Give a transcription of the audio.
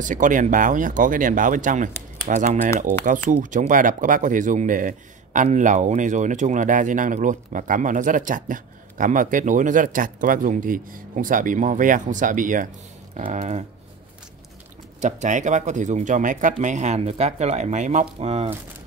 Sẽ có đèn báo nhé, có cái đèn báo bên trong này. Và dòng này là ổ cao su chống va đập, các bác có thể dùng để ăn lẩu này rồi, nói chung là đa di năng được luôn. Và cắm vào nó rất là chặt nhá, cắm vào kết nối nó rất là chặt, các bác dùng thì không sợ bị mo ve, không sợ bị chập cháy. Các bác có thể dùng cho máy cắt, máy hàn rồi các cái loại máy móc.